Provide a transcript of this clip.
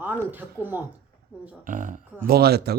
만원 됐구먼. 그래서 뭐가 됐다고?